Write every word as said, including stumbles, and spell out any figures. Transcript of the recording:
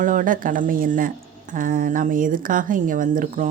நம்மளோட கடமை என்ன, நாம் எதுக்காக இங்கே வந்திருக்கிறோம்.